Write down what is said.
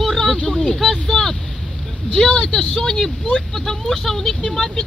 Ранку і казав: делайте що-нибудь, потому що у них нема.